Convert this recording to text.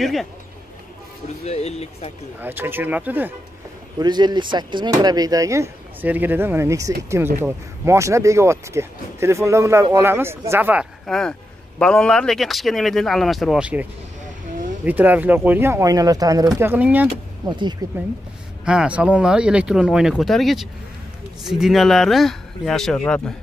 Yurgan? 158. Hech qancha yurmabdi-da. 158 ming пробег dagi Sergelida mana Nexia 2 o'rtoqlar. Mashina Begovodniki. Telefon nomerlarini olamiz. Zafar. Ha. Balonlarni lekin qishga немедленно almashtirib olish kerak. Ветровик lar qo'yilgan, oynalar тонировка qilingan. Tegib ketmaymi? Ha, salonlari elektron oyna ko'targich. Сиденья lari yaxshi, родной.